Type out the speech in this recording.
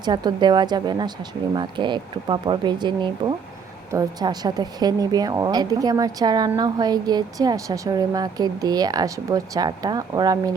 চা তো দেওয়া যাবে না, শাশুড়ি মাকে একটু পাঁপড় ভেজে নিব, তো চার সাথে খেয়ে নিবে ও। এদিকে আমার চা রান্না হয়ে গিয়েছে, আর শাশুড়ি মাকে দিয়ে আসবো চাটা। ওরা মিলে।